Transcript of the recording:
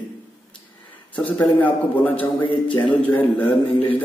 सबसे पहले मैं आपको बोलना चाहूंगा, ये चैनल जो है लर्न इंग्लिश।